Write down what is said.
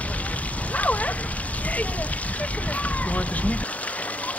Nou hè? Jeetje. Het is niet.